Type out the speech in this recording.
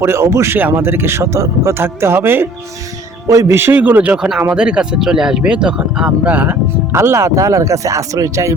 অবশ্যই আমাদেরকে সতর্ক থাকতে হবে। ওই বিষয়গুলো যখন আমাদের কাছে চলে আসবে তখন আমরা আল্লাহ তাআলার কাছে আশ্রয় চাই।